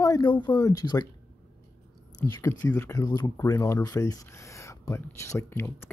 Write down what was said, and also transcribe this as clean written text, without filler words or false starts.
Hi, Nova. And she's like, you could see the kind of little grin on her face. But she's like, you know, it's